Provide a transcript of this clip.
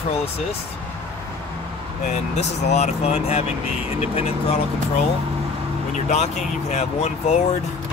Control assist. And this is a lot of fun having the independent throttle control. When you're docking, you can have one forward,